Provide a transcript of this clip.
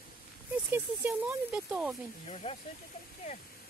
Eu esqueci seu nome, Beethoven. E eu já sei o que ele quer.